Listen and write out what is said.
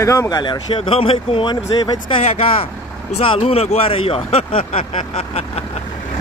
Chegamos, galera. Chegamos aí com o ônibus aí, vai descarregar os alunos agora aí, ó.